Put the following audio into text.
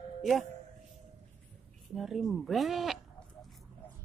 Ya. Nyari mbek.